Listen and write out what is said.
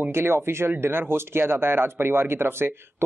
उनके लिए official dinner host किया जाता है राज परिवार की तरफ से। तो।